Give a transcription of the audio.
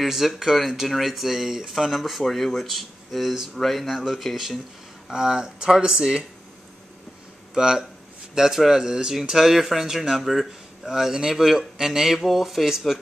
Your zip code, and it generates a phone number for you, which is right in that location. It's hard to see, but that's where that is. You can tell your friends your number. Enable Facebook.